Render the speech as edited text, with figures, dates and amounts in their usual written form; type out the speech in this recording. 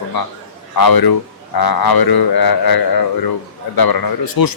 ആ ഒരു എന്താ പറയുക, ഒരു സൂക്ഷ്മ.